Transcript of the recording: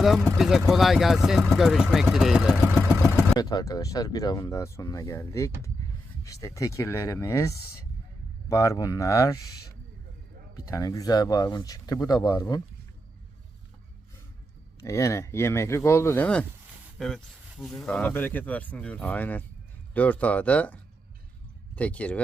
Bize kolay gelsin. Görüşmek dileğiyle. Evet arkadaşlar, bir avın daha sonuna geldik. İşte tekirlerimiz, barbunlar. Bir tane güzel barbun çıktı. Bu da barbun. Yine yemeklik oldu değil mi? Evet. Bugün Allah bereket versin diyoruz. Aynen. 4A'da tekir ve